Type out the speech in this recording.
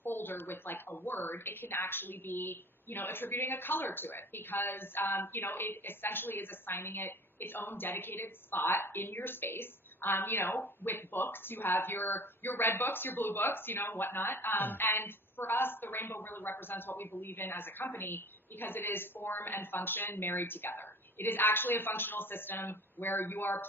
folder with like a word. It can actually be, you know, attributing a color to it because, you know, it essentially is assigning it its own dedicated spot in your space. You know, with books, you have your red books, your blue books, you know, whatnot. And for us, the rainbow really represents what we believe in as a company because it is form and function married together. It is actually a functional system where you are